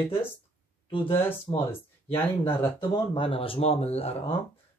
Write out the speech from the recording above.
Greatest to the smallest، يعني بدنا نرتبهم، معنا مجموعة من الأرقام.